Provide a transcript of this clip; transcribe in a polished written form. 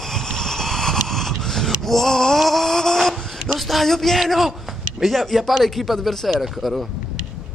Wow, lo stadio pieno! Mais il n'y a pas l'équipe adversaire encore.